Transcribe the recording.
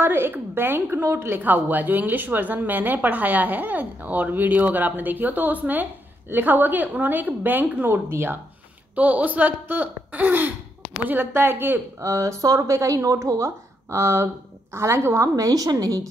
पर एक bank note लिखा हुआ है, जो इंग्लिश वर्जन मैंने पढ़ाया है और वीडियो अगर आपने देखी हो तो उसमें लिखा हुआ कि उन्होंने एक बैंक नोट दिया। तो उस वक्त मुझे लगता है कि 100 रुपये का ही नोट होगा, हालांकि वहाँ मेंशन नहीं।